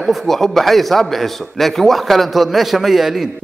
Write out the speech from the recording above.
Qofku wax u baxaysa ha bixiso, laakiin wax kalentood meesha ma yaaliin.